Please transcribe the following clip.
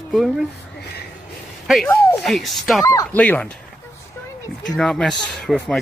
Blooming. Hey, hey, stop it, Leland. Do not mess with my